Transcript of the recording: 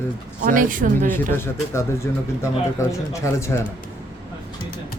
অনেক সুন্দর। সেটার সাথে তাদের জন্য কিন্তু আমাদের কালেকশন 6.5 আনা।